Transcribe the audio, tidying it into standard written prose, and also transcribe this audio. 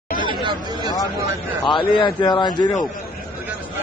حاليا طهران جنوب.